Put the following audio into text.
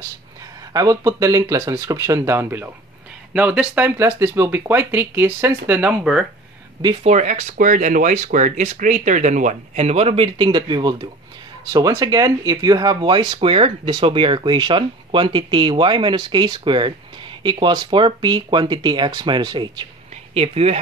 I will put the link, class, in the description down below. Now this time, class, this will be quite tricky since the number before x squared and y squared is greater than 1. And what will be the thing that we will do? So once again, if you have y squared, this will be our equation. Quantity y minus k squared equals 4p quantity x minus h. If you